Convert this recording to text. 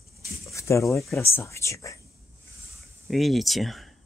Второй красавчик. Видите?